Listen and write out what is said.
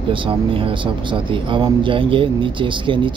के सामने है सब साथी। अब हम जाएंगे नीचे, इसके नीचे।